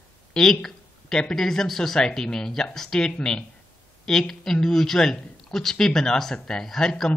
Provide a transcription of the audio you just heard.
एक capitalism society में या स्टेट में एक इंडिविजुअल कुछ भी बना सकता है। हर।